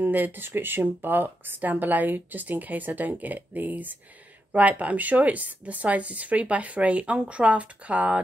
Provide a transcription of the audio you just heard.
In the description box down below, just in case I don't get these right, but I'm sure it's the size is 3x3 on kraft card.